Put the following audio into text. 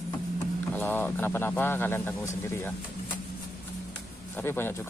Kalau kenapa-napa kalian tanggung sendiri ya. Tapi banyak juga.